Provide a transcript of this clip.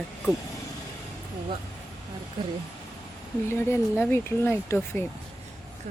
പോവാ, ആർക്കറിയാം. ഇല്ലടി, എല്ലാ വീട്ടിലും ലൈറ്റ് ഓഫ് ചെയ്യും.